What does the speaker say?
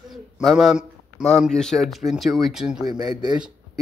My mom just said it's been 2 weeks since we made this.